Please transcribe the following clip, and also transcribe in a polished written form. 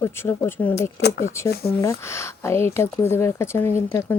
করছিল প্রচণ্ড, দেখতেই পেয়েছো তোমরা। আর এটা গুরুদেবের কাছে আমি কিন্তু এখন।